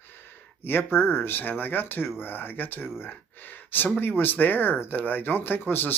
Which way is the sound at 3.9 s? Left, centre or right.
Left.